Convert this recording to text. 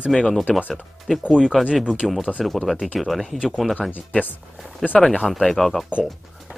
明が載ってますよと。で、こういう感じで武器を持たせることができるとかね、一応こんな感じです。で、さらに反対側がこう。